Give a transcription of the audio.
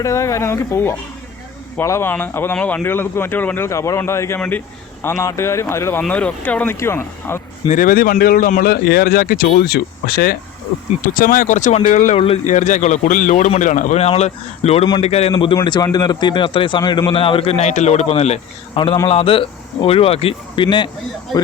അവരുടേതായ കാര്യം നോക്കി പോവുക. വളവാണ്. അപ്പോൾ നമ്മൾ വണ്ടികൾക്ക് മറ്റു വണ്ടികൾക്ക് അപകടം ഉണ്ടായിരിക്കാൻ വേണ്ടി ആ നാട്ടുകാരും അതിലൂടെ വന്നവരും ഒക്കെ അവിടെ നിൽക്കുകയാണ്. നിരവധി വണ്ടികളോട് നമ്മൾ എയർ ജാക്ക് ചോദിച്ചു. പക്ഷേ തുച്ഛമായ കുറച്ച് വണ്ടികളിലേ ഉള്ളൂ എയർ ജാക്കുള്ളൂ. കൂടുതൽ ലോഡ് വണ്ടികളാണ്. അപ്പോൾ നമ്മൾ ലോഡ് വണ്ടിക്കാരെ ഒന്ന് ബുദ്ധിമുട്ടിച്ച് വണ്ടി നിർത്തിയിട്ട് അത്രയും സമയം ഇടുമ്പോൾ തന്നെ അവർക്ക് നൈറ്റ് ലോഡ് പോകുന്നല്ലേ. അതുകൊണ്ട് നമ്മളത് ഒഴിവാക്കി. പിന്നെ ഒരു